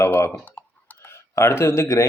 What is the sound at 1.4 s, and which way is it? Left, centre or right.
Speech, left.